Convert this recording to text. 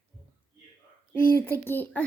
І такий, а.